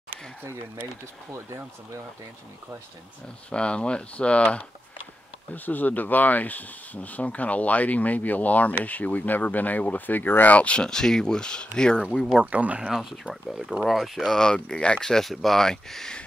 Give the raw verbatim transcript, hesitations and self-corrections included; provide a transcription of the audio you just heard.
I'm thinking maybe just pull it down so we don't have to answer any questions. That's fine. Let's, uh, this is a device, some kind of lighting, maybe alarm issue we've never been able to figure out since he was here. We worked on the house. It's right by the garage. Uh, access it by